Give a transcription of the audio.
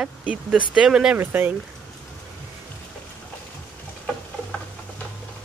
Eat the stem and everything.